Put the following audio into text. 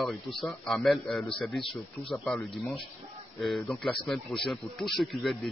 Et tout ça. Amel, le service, tout ça part le dimanche. Donc la semaine prochaine, pour tous ceux qui veulent.